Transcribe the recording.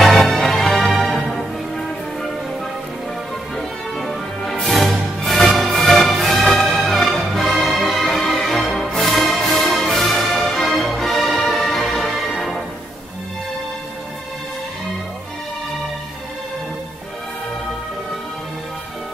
(no speech)